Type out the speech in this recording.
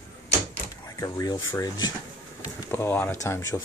Like a real fridge. But a lot of times you'll